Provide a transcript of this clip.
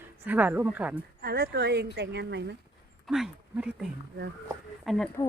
ใส่บาตรร่วมขัน อ่ะแล้วตัวเองแต่งงานใหม่ไหม ไม่ได้แต่ง เหรอ อันนั้นผู้